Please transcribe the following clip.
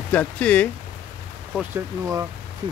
Der Tee kostet nur